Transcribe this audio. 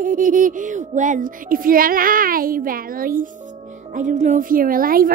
Well, if you're alive, at least. I don't know if you're alive.